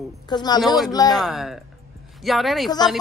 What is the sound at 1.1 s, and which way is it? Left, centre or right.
A man's voice, centre.